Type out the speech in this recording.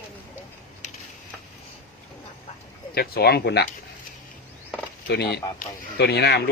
จักสองพุ่นน่ะ ตัวนี้น้ำ